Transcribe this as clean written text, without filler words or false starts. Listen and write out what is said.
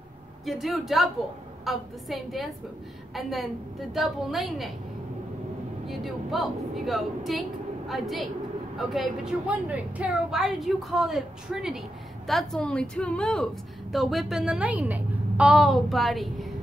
You do double of the same dance move. And then the double Naynay. You do both. You go dink, a dink. Okay, but you're wondering, Tara, why did you call it Trinity? That's only two moves. The whip and the Naynay. Oh, buddy.